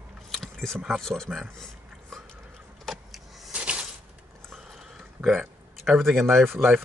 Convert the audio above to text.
Get some hot sauce, man. Look at that. Everything in life